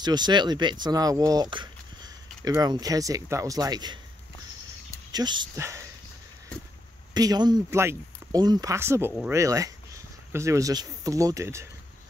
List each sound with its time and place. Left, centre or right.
0.0 s speech: centre
5.1 s speech: centre
7.2 s speech: centre